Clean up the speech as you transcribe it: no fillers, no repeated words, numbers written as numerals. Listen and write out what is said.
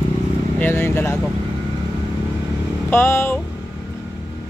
Ayan na yung dala ko. Pau!